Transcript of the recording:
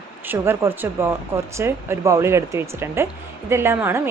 Sugar കുറച്ച് ഒരു ബൗളിൽ എടുത്ത് വെച്ചിട്ടുണ്ട്. ഇതെല്ലാമാണ്.